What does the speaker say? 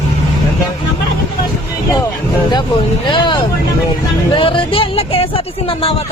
നമ്മളങ്ങനത്തെ ഭാഷ ഉപയോഗിക്കാറില്ല. എന്റെ പൊന്ന്, വെറുതെ അല്ല KSRTC നന്നാവാത്ത.